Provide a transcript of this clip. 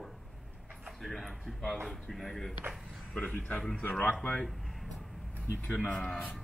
So you're gonna have two positive, two negative. But if you tap it into the Rocklite, you can.